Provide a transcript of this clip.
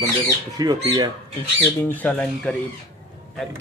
बंदे को खुशी होती है। इससे भी इंशाल्लाह इन करीब।